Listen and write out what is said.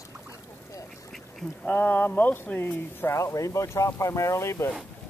People fish? Mostly trout, rainbow trout primarily, but